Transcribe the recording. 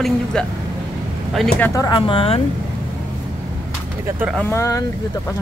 Juga. Kalau indikator aman, indikator aman, kita pasang.